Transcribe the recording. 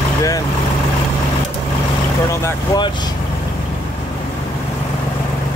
Again, turn on that clutch.